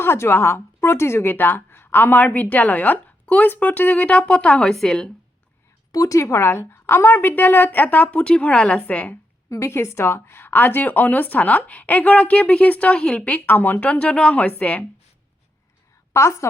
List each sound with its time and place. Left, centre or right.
0.0 s a woman's voice: left; by 4.7 s centre
4.7 s a woman's voice: centre
5.9 s speech: left
6.1 s a woman's voice: left
9.5 s a woman's voice: left
13.7 s a woman's voice: left
16.1 s a woman's voice: left